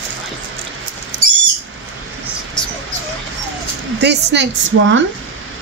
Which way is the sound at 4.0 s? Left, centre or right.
Right.